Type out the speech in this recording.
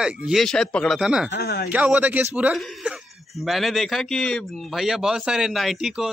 ये शायद पकड़ा था ना, क्या हुआ था केस पूरा? मैंने देखा कि भैया बहुत सारे नाइटी को।